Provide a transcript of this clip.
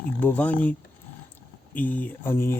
Igbowani i oni nie.